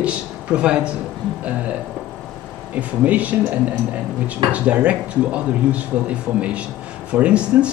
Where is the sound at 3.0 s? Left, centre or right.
Centre.